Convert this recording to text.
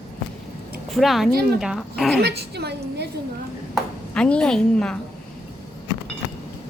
구라 아닙니다. 거짓말 치지 마, 임내준아. 아니야, 임마.